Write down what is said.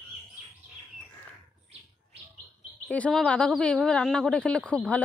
এই সময় বাঁধাকপি এইভাবে রান্না করে খেলে খুব ভালো।